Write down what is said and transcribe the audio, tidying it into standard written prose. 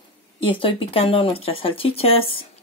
Y estoy picando nuestras salchichas.